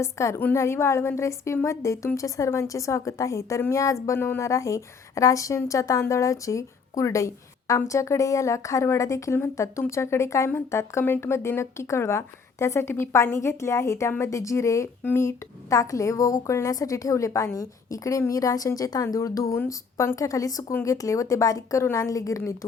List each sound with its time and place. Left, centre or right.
0.0 s a woman's voice: left
4.0 s speech: left
4.4 s a woman's voice: left